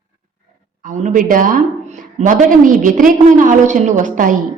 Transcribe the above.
అవును బిడ్డా, మొదట నీ వ్యతిరేకమైన ఆలోచనలు వస్తాయి.